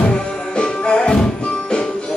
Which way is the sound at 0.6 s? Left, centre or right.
Left.